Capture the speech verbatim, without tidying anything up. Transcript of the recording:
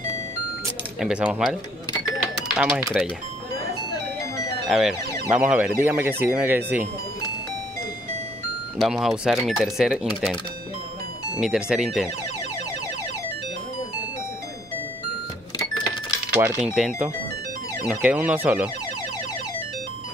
Empezamos mal. Vamos, estrella. A ver, vamos a ver. Dígame que sí, dígame que sí. Vamos a usar mi tercer intento. Mi tercer intento. Cuarto intento. Nos queda uno solo.